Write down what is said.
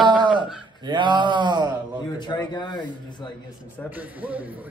Yeah. You a tray guy, or you just like get some separate? What you do?